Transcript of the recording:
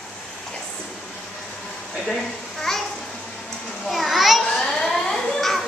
Yes. Right there. One.